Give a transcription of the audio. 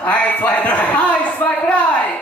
Eins, zwei, drei. Eins, zwei, drei.